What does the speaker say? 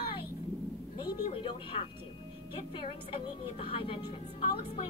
Maybe we don't have to. Get Pharynx and meet me at the hive entrance. I'll explain.